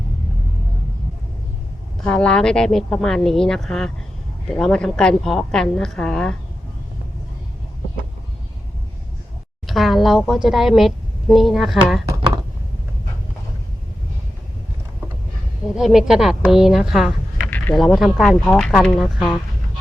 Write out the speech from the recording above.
ค่ะล้างให้ได้เม็ดประมาณนี้นะคะ เดี๋ยวเรามาทำการเพาะกันนะคะ ค่ะเราก็จะได้เม็ดนี้นะคะ ได้เม็ดขนาดนี้นะคะ เดี๋ยวเรามาทำการเพาะกันนะคะ